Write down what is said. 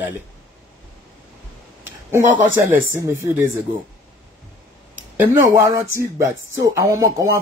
Dalẹ̀. Nǹkan kan ṣẹlẹ̀ sí mi few days ago. Èmi náà wá rántí ìgbà tí àwọn ọmọ kan wá.